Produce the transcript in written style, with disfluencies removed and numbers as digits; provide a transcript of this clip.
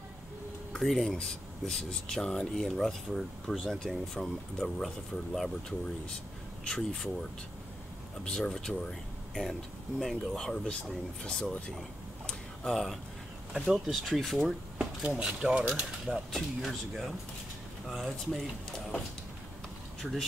Greetings, this is John Ian Rutherford presenting from the Rutherford Laboratories Treefort Observatory and Mango Harvesting Facility. I built this tree fort for my daughter about 2 years ago. It's made of traditional.